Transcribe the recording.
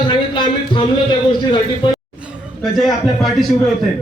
सांगितलं, आम्ही थांबलो त्या गोष्टीसाठी पण. का जे आपल्या पाठीशी उभे होते.